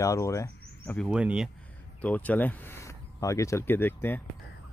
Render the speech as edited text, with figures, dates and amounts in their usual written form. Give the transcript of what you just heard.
तैयार हो रहे हैं, अभी हुए नहीं है। तो चलें आगे चल के देखते हैं।